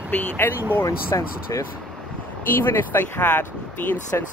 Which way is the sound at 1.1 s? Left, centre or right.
Left.